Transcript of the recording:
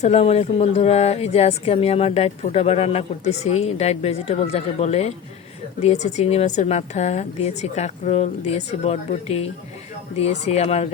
আসসালামু আলাইকুম বন্ধুরা, এই যে আজকে আমি আমার ডায়েট ফুড আবার রান্না করতেছি, ডায়েট ভেজিটেবল যাকে বলে। দিয়েছি চিংড়ি মাছের মাথা, দিয়েছি কাঁকরোল, দিয়েছি বটবটি, দিয়েছি আমার।